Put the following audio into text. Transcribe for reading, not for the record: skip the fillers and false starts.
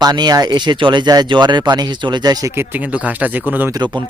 পানি এসে চলে যায়, জোয়ারের পানি এসে চলে যায়, সেক্ষেত্রে কিন্তু ঘাসটা যে কোনো জমিতে রোপণ।